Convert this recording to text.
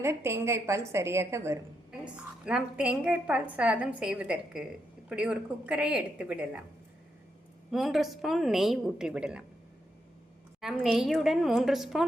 தேங்காய் பால் சரியாக வரும். நாம் தேங்காய் பால் சாதம் செய்வதற்கு இப்படி ஒரு குக்கரை எடுத்து விடலாம். 3 ஸ்பூன் நெய் ஊற்றி விடலாம். நாம் நெய்யுடன் 3 ஸ்பூன்.